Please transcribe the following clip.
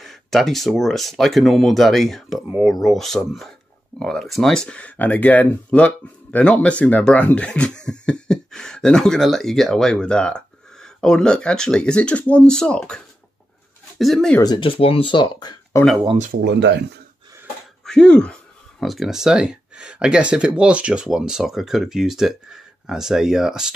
Daddysaurus, like a normal daddy, but more awesome. Oh, that looks nice. And again, look, they're not missing their branding. They're not going to let you get away with that. Oh, and look, actually, is it just one sock? Is it me or is it just one sock? Oh, no, one's fallen down. Phew, I was going to say. I guess if it was just one sock, I could have used it as a